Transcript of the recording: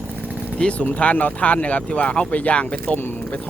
ที่สุมถ่านเอาถ่านเนี่ยครับ ที่ว่าเฮาไปย่างไปต้มไปท